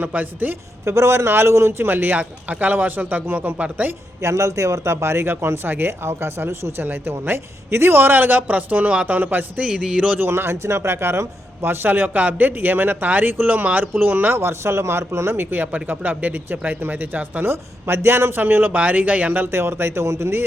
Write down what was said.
పరిస్థితి. ఫిబ్రవరి 4 నుంచి మళ్ళీ అకాల వర్షాలు తగ్గుముఖం పడతాయి. ఎండల తీవ్రత భారీగా కొనసాగే అవకాశాలు, సూచనలు అయితే ఉన్నాయి. ఇది ఓవరాల్గా ప్రస్తుతం ఉన్న వాతావరణ పరిస్థితి. ఇది ఈరోజు ఉన్న అంచనా ప్రకారం వర్షాల యొక్క అప్డేట్. ఏమైనా తారీఖుల్లో మార్పులు ఉన్నా, వర్షాల్లో మార్పులు ఉన్నా మీకు ఎప్పటికప్పుడు అప్డేట్ ఇచ్చే ప్రయత్నం అయితే చేస్తాను. మధ్యాహ్నం సమయంలో భారీగా ఎండల తీవ్రత అయితే ఉంటుంది.